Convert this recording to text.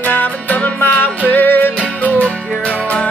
I've been thumbing my way to North Carolina.